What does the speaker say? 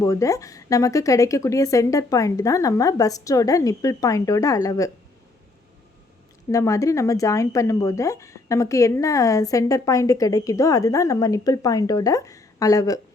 போது நமக்கு கிடைக்கக்கூடிய சென்டர் பாயிண்ட் தான் நம்ம பஸ்டோட நிப்பிள் பாயிண்ட்டோட அளவு. இந்த மாதிரி நம்ம ஜாயின் பண்ணும்போது நமக்கு என்ன சென்டர் பாயிண்ட் கிடைக்குதோ அதுதான் நம்ம நிப்பிள் பாயிண்ட்டோட அளவு.